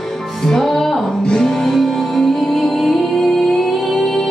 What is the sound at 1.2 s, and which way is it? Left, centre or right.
Music, centre.